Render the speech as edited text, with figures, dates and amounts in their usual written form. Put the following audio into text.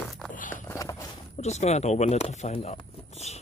We're just gonna have to open it to find out.